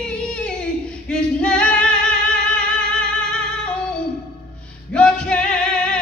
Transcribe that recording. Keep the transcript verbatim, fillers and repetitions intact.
Is now your chance.